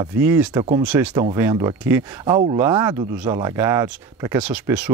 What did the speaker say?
Vista, como vocês estão vendo aqui, ao lado dos alagados, para que essas pessoas